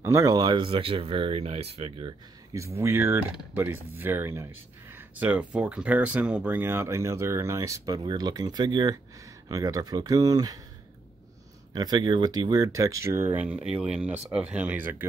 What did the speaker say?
I'm not gonna lie, this is actually a very nice figure. He's weird, but he's very nice. So for comparison, we'll bring out another nice but weird looking figure. And we got our Plo Koon. And a figure with the weird texture and alienness of him. He's a good